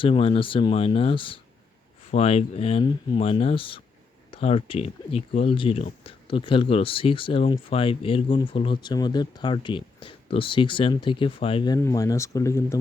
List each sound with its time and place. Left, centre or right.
0.0 s speech: left